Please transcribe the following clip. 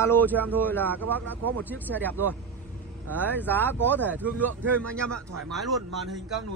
Alo cho em thôi là các bác đã có một chiếc xe đẹp rồi. Đấy, giá có thể thương lượng thêm anh em ạ, thoải mái luôn, màn hình căng nổi.